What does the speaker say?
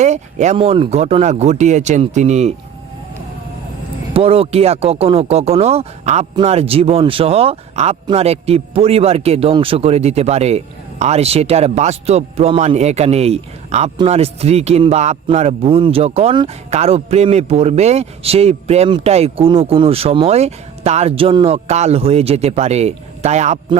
এমন ঘটনা ঘটিয়েছেন তিনি। পরকীয়া কখনো কখনো আপনার জীবন সহ আপনার একটি পরিবারকে ধ্বংস করে দিতে পারে, আর সেটার বাস্তব প্রমাণ এখানেই। আপনার স্ত্রী কিংবা আপনার বোন যখন কারো প্রেমে পড়বে, সেই প্রেমটাই কোনো কোনো সময় তার জন্য কাল হয়ে যেতে পারে। তাই আপনার।